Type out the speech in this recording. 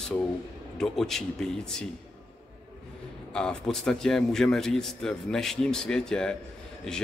Jsou do očí bijící. A v podstatě můžeme říct v dnešním světě, že